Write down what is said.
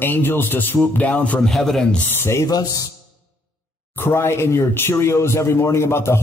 angels to swoop down from heaven and save us? Cry in your Cheerios every morning about the